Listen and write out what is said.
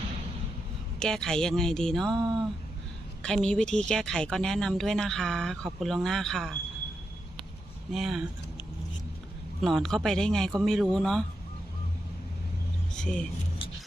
แก้ไขยังไงดีเนาะ ใครมีวิธีแก้ไขก็แนะนำด้วยนะคะ ขอบคุณล่วงหน้าค่ะ เนี่ย หนอนเข้าไปได้ไงก็ไม่รู้เนาะ สิ